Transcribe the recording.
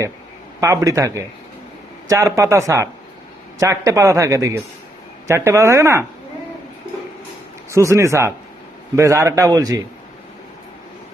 পাপড়ি থাকে। চার পাতা শাক, চারটে পাতা থাকে, দেখিস, চারটে পাতা থাকে না? শুশনি শাক। বেশ, আরেকটা বলছি।